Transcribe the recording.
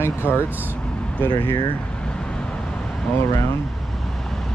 Carts that are here all around.